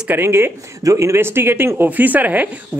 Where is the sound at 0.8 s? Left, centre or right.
Right.